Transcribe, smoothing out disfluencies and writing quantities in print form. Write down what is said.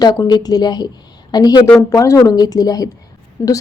टाकून घेतलेले आहे आणि हे दोन पॉईंट जोडून घेतलेले आहेत.